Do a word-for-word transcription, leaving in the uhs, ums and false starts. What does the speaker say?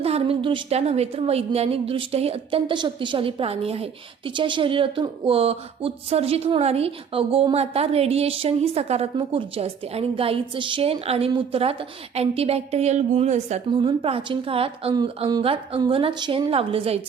धार्मिकदृष्ट्या नव्हे तर वैज्ञानिकदृष्ट्याही अत्यंत शक्तिशाली प्राणी आहे. तिच्या शरीरातून उत्सर्जित होणारी गोमाता रेडिएशन ही सकारात्मक ऊर्जा असते आणि गाईचं शेण आणि मूत्रात अँटीबॅक्टेरियल गुण असतात, म्हणून प्राचीन काळात अंग अंगात अंगणात शेण लावलं जायचं.